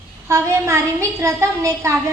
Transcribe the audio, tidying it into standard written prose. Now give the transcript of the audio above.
હવે મારી મિત્ર તમને કાવ્ય.